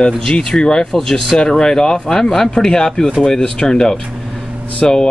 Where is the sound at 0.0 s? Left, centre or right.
Centre.